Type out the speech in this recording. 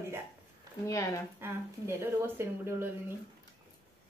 ഞാനാ? ആ, എന്റെ ഒരു ക്വസ്റ്റ്യനും കൂടി ഉള്ളൂ ഇനി.